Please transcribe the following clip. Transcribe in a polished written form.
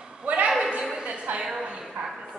What I would do with the tire when you practice.